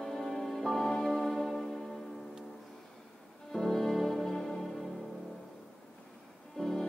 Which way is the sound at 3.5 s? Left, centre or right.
Centre.